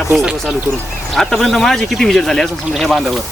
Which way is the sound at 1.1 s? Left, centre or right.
Centre.